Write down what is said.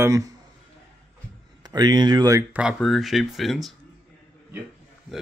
Are you gonna do like proper shaped fins? Yep.